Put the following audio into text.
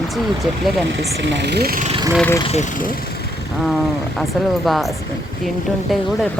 ఈ చెట్లే కనిపిస్తున్నాయి, నేరేడు చెట్లు. అసలు తింటుంటే కూడా.